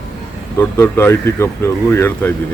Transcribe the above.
ದೊಡ್ಡ ದೊಡ್ಡ IT ಕಂಪ್ನಿಯವ್ರಿಗೂ ಹೇಳ್ತಾ ಇದ್ದೀನಿ.